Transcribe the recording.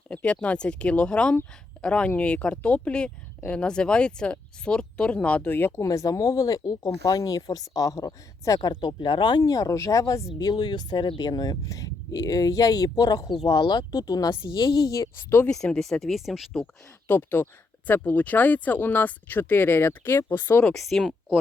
15 кілограм ранньої картоплі, називається сорт Торнадо, яку ми замовили у компанії Форсагро. Це картопля рання, рожева з білою серединою. Я її порахувала, тут у нас є її 188 штук. Тобто це виходить у нас 4 рядки по 47.